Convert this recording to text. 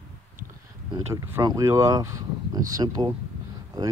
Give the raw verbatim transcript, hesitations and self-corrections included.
And I took the front wheel off. That's simple. I think.